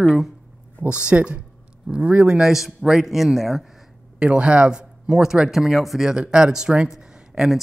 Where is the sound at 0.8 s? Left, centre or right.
Right.